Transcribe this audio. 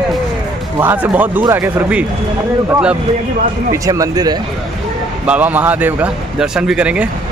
वहाँ से बहुत दूर आ गए फिर भी, मतलब पीछे मंदिर है बाबा महादेव का, दर्शन भी करेंगे।